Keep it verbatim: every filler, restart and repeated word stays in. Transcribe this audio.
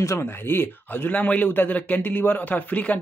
हुन्छ भन्दाखेरि हजुरलाई मैले उतातिर क्यान्टिलिभर अथवा फ्री।